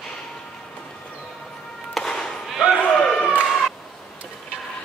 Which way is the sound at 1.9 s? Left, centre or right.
Centre.